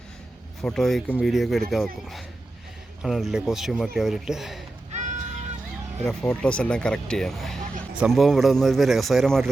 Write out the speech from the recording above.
ഫോട്ടോയ്ക്കും video ഒക്കെ എടുക്കാൻ വെക്കും. ആണല്ലേ, കോസ്റ്റ്യൂമൊക്കെ അവരിട്ട് അവരെ ഫോട്ടോസെല്ലാം കറക്റ്റ് ചെയ്യണം. സംഭവം ഇവിടെ വന്നൊരു രസകരമായിട്ടൊരു.